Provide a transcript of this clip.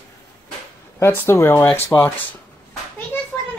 That's the real Xbox. We just want to